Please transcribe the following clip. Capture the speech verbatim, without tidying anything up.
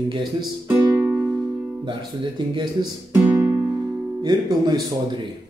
Sudėtingesnis, dar sudėtingesnis ir pilnai sodriai.